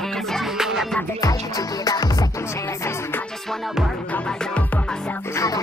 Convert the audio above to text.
And I'm not the type to give out second chances. I just wanna work on my own for myself. I don't.